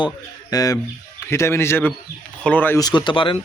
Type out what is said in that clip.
Vitamin হিসেবে Flora use করতে পারেন।